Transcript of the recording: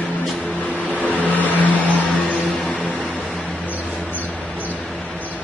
(no speech)